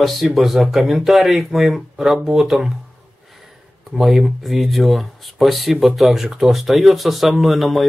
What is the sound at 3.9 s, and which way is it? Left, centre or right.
Speech, centre.